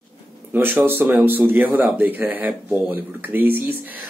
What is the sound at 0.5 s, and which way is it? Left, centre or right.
Speech, right.